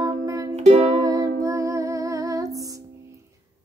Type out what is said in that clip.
And timeless.